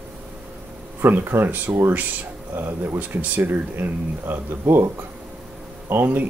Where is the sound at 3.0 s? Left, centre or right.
Right.